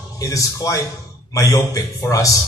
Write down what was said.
It is quite myopic for us.